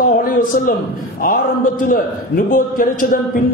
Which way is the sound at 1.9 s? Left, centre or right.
Left.